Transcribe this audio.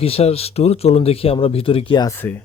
Fisher store, চলুন দেখি আমরা ভিতরে কি আছে।